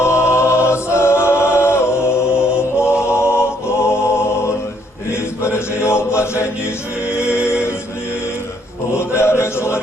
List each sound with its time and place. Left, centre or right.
0.0 s a capella: left
2.6 s music: left
5.8 s chant: left
8.9 s chant: left